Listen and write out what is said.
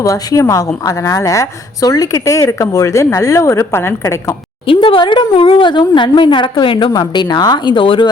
வசியமாகும். அதனால சொல்லிக்கிட்டே இருக்கும் பொழுது நல்ல ஒரு பலன் கிடைக்கும். இந்த வருடம் முழுவதும் நன்மை நடக்க வேண்டும் அப்படின்னா இந்த ஒரு